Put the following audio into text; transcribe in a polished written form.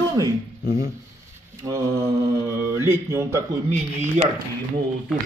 Угу. Летний он такой менее яркий, но тоже.